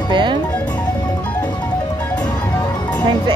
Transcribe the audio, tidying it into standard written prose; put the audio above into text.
Been. Came to